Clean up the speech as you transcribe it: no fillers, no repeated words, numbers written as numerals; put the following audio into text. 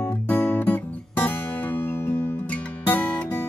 (no speech)